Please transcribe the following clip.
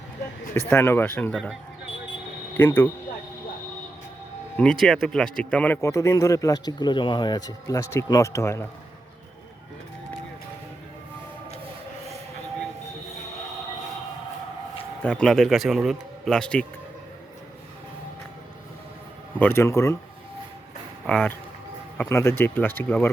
স্থানীয় বাসিন্দারা। কিন্তু নিচে এত প্লাস্টিক, তার মানে কতদিন ধরে প্লাস্টিকগুলো জমা হয়ে আছে, প্লাস্টিক নষ্ট হয় না। তা আপনাদের কাছে অনুরোধ, প্লাস্টিক বর্জন করুন। আর আপনাদের যে প্লাস্টিক ব্যবহার।